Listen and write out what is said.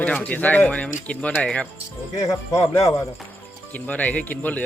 พี่น้องที่ใส่หัวเนี่ยมันกินบ่ได้ครับ โอเคครับพร้อมแล้วว่ะ กินบ่ได้คือกินบ่เหลือ